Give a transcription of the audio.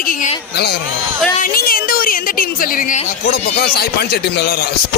இருக்கீங்க? நல்லா இருக்கிறோம். நீங்க எந்த ஊர், எந்த டீம் சொல்லிருங்க. நான் கூட பக்கம் சாய் பாண்டிச்சேரி டீம் நல்லா.